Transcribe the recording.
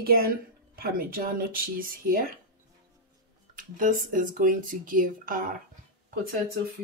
Vegan Parmigiano cheese here. This is going to give our potato.